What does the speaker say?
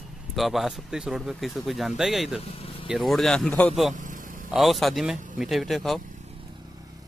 तो आप आ सकते हो इस रोड पे, किसी कोई जानता है क्या इधर ये रोड जानता हो तो आओ शादी में, मीठे मीठे खाओ।